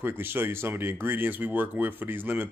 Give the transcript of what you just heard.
Quickly show you some of the ingredients we working with for these lemon